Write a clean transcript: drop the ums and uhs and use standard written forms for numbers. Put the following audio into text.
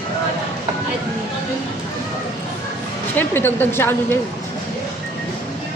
Admin. Siyempre, dagdag sa ano niya yun.